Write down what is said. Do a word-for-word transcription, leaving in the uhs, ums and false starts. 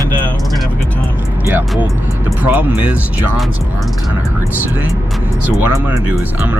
And uh, we're gonna have a good time. Yeah, well, the problem is John's arm kind of hurts today. So what I'm gonna do is I'm gonna